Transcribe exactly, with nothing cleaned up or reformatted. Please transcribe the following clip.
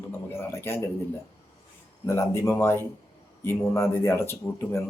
നമുക്കത് അടയ്ക്കാൻ കഴിഞ്ഞില്ല. എന്നാൽ അന്തിമമായി ഈ മൂന്നാം തീയതി അടച്ചു പൂട്ടുമെന്ന്.